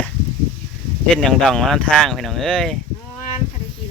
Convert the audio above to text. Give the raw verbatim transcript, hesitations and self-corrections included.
เล่นดองๆมาทางพี่น้องเอ้ย ม่วนคันขี่.